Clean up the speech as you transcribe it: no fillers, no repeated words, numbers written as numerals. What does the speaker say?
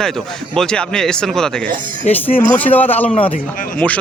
তাই তো বলছি, আপনি এসছেন কোথা থেকে? এসছি মুর্শিদাবাদ আলমডাঙ্গা থেকে।